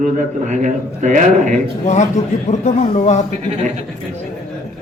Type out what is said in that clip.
विरोधात राहायला तयार आहे. वाहतुकीपुरतं म्हणलो, वाहतुकी.